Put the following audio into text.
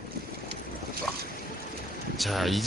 자,